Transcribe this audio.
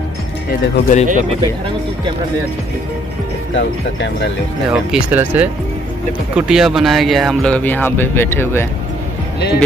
ये देखो गरीब का कुटिया, उसका कैमरा ले। देखो किस तरह से कुटिया बनाया गया है। हम लोग अभी यहाँ पे बैठे हुए हैं।